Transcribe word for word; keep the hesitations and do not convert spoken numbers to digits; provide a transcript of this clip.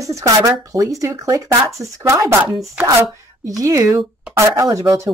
Subscriber, please do click that subscribe button so you are eligible to